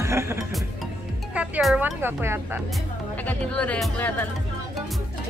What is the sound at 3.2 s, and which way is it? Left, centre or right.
Music, centre.